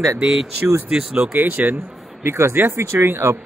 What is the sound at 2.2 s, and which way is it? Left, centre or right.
Speech, right.